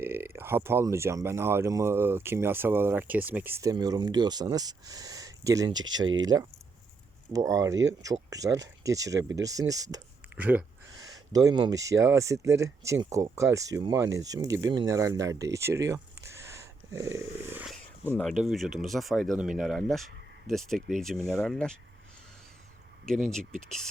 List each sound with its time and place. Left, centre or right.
0.0 s speech: centre
20.7 s speech: right
21.0 s speech: centre
23.0 s speech: centre